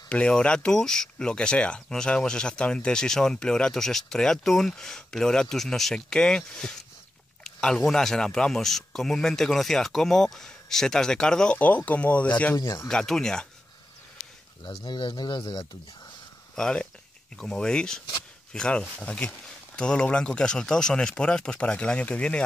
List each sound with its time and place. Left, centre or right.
0.1 s speech: centre
11.5 s speech: centre
12.5 s speech: left
12.8 s speech: centre
14.9 s speech: left
16.5 s speech: centre